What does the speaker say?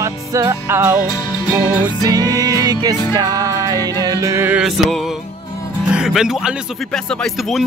Kotze auf, Musik ist keine Lösung. Wenn du alles so viel besser weißt, du.